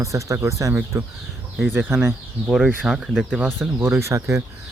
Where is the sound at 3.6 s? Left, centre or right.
Right.